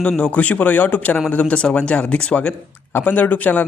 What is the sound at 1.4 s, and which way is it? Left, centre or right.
Speech, centre.